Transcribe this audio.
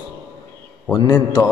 وان انت.